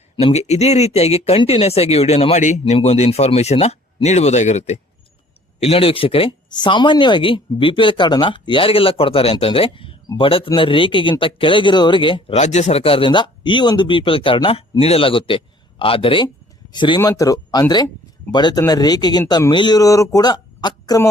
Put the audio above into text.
ನಮಗೆ ಇದೇ ರೀತಿಯಾಗಿ ಕಂಟಿನ್ಯೂಸ್ ಆಗಿ ವಿಡಿಯೋನ ಮಾಡಿ ನಿಮ್ಗೊಂದು ಇನ್ಫಾರ್ಮೇಶನ್ ನೀಡಬಹುದಾಗಿರುತ್ತೆ. ಇಲ್ಲಿ ನೋಡಿ ವೀಕ್ಷಕರೇ, ಸಾಮಾನ್ಯವಾಗಿ ಬಿಪಿಎಲ್ ಕಾರ್ಡ್ ಅನ್ನ ಯಾರಿಗೆಲ್ಲ ಕೊಡ್ತಾರೆ ಅಂತಂದ್ರೆ, ಬಡತನ ರೇಖೆಗಿಂತ ಕೆಳಗಿರುವವರಿಗೆ ರಾಜ್ಯ ಸರ್ಕಾರದಿಂದ ಈ ಒಂದು ಬಿಪಿಎಲ್ ಕಾರ್ಡ್ನ ನೀಡಲಾಗುತ್ತೆ. ಆದರೆ ಶ್ರೀಮಂತರು, ಅಂದ್ರೆ ಬಡತನ ರೇಖೆಗಿಂತ ಮೇಲಿರುವವರು ಕೂಡ ಅಕ್ರಮ.